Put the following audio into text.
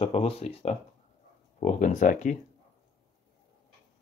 Para vocês, tá? Vou organizar aqui.